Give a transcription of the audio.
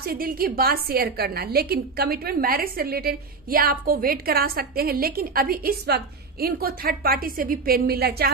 दिल की बात शेयर करना, लेकिन कमिटमेंट मैरिज से रिलेटेड ये आपको वेट करा सकते हैं। लेकिन अभी इस वक्त इनको थर्ड पार्टी से भी पेन मिल रहा है, चाहे।